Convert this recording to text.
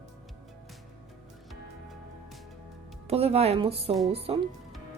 Поливаємо соусом.